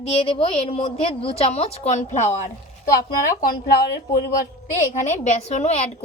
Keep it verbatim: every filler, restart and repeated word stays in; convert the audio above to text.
দিয়ে দেবো এর মধ্যে দু চামচ কর্নফ্লাওয়ার। তো আপনারা কর্নফ্লাওয়ারের পরিবর্তে এখানে বেসনও অ্যাড।